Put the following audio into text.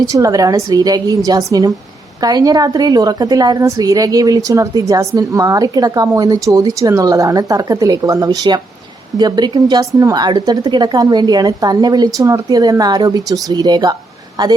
ഒന്നിച്ചുള്ളവരാണ് ശ്രീരേഖയും ജാസ്മിനും. കഴിഞ്ഞ രാത്രിയിൽ ഉറക്കത്തിലായിരുന്ന ശ്രീരേഖയെ വിളിച്ചുണർത്തി ജാസ്മിൻ മാറിക്കിടക്കാമോ എന്ന് ചോദിച്ചുവെന്നുള്ളതാണ് തർക്കത്തിലേക്ക് വന്ന വിഷയം. ഗബ്രിക്കും ജാസ്മിനും അടുത്തടുത്ത് കിടക്കാൻ വേണ്ടിയാണ് തന്നെ വിളിച്ചുണർത്തിയത് എന്ന് ആരോപിച്ചു ശ്രീരേഖ. അതേ.